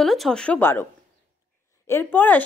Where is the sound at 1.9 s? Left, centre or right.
Centre.